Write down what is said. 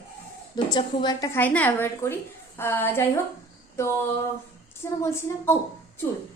দুধ চা খুব একটা খাই না, অ্যাভয়েড করি। যাই হোক, তো কি যেন বলছিলাম, ও চুল।